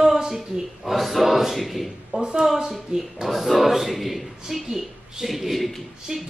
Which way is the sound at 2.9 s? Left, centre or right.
Right.